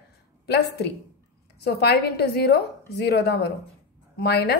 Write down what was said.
Plus 3. So 5 into 0 0 தான் வரும். Minus.